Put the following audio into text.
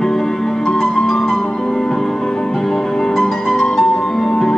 (no speech)